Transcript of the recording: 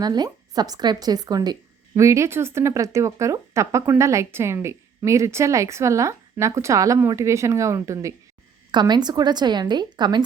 ఛానల్ని సబ్స్క్రైబ్ చేసుకోండి. వీడియో చూస్తున్న ప్రతి ఒక్కరూ తప్పకుండా లైక్ చేయండి. మీరిచ్చే లైక్స్ వల్ల నాకు చాలా మోటివేషన్గా ఉంటుంది. కమెంట్స్ కూడా చేయండి. కమెంట్స్.